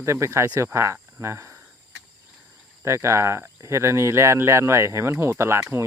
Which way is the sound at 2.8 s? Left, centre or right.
Right.